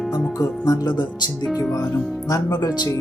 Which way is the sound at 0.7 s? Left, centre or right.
Left.